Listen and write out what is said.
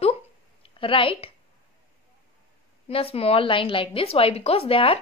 To write in a small line like this. Why? Because they are